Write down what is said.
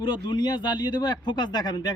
পুরো দুনিয়া জ্বালিয়ে দেবো, এক ফোকাস দেখাবেন।